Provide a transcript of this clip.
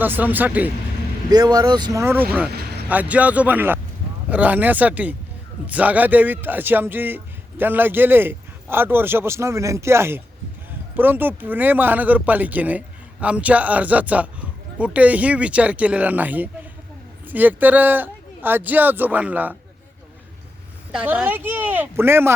आश्रमसाठी बेवारस मनोरुग्ण आजी आजोबांना राहण्यासाठी जागा द्यावीत अशी आमची त्यांना गेले 8 वर्षापासून विनंती आहे. परंतु पुणे महानगरपालिकेने आमच्या अर्जाचा कुठेही विचार केलेला नाही. एकतर आजी आजोबांना पुणे.